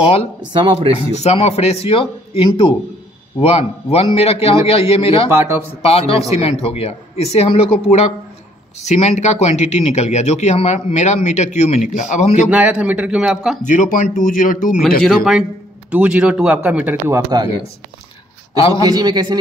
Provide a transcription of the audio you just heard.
All sum of ratio, sum of ratio into 1 1 मेरा क्या हो गया, ये मेरा part of cement हो गया। इससे हम लोग को पूरा सीमेंट का क्वांटिटी निकल गया जो कि हमारा मेरा मीटर क्यूब में निकला। अब हम लोग कितना आया था मीटर क्यूब में आपका? 0.202 मीटर, 0.202 आपका मीटर क्यूब आपका आ गया। अब केजी में कैसे?